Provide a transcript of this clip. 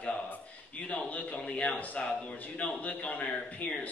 God. You don't look on the outside, Lord. You don't look on our appearance.